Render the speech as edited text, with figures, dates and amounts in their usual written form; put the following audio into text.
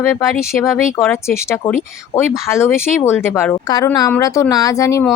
পারি সেভাবেই করার চেষ্টা করি, ওই ভালোবেসেই বলতে পারো। কারণ আমরা তো না জানি।